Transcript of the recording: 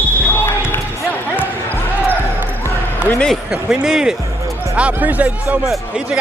We need it. I appreciate you so much. He just